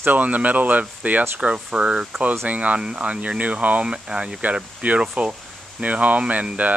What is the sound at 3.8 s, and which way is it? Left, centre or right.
Speech, right.